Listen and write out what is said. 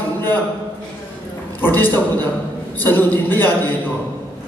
ꯄ꯭ꯔꯣꯇꯦꯁ ꯇꯧꯕꯗ ꯆꯟꯗꯣꯟ ꯊꯤꯟꯕ ꯌꯥꯗꯦ ꯍꯥꯏꯗꯣ꯫